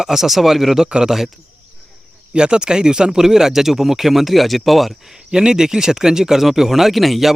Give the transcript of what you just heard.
असा सवाल विरोधक करत आहेत. यातच काही दिवसांपूर्वी राज्याचे उपमुख्यमंत्री अजित पवार यांनी देखील शेतकऱ्यांची कर्जमाफी होणार की नाही या.